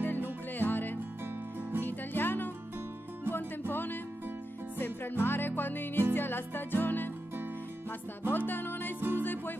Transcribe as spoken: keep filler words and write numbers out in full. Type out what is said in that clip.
Del nucleare. Italiano, buon tempone, sempre al mare quando inizia la stagione. Ma stavolta non hai scuse, puoi.